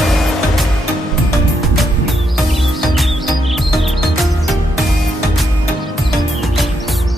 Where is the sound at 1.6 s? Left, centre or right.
Centre.